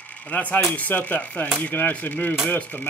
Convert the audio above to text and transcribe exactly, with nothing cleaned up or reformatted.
And that's how you set that thing. You can actually move this to